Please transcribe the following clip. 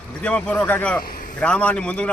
ఉద్యమపూర్వకంగా గ్రామాన్ని ముందుకు.